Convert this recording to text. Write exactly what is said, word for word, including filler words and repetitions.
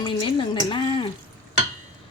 มีนิดหนึ่งในหน้า